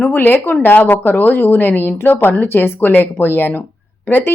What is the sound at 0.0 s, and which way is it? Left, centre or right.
A woman's voice, left.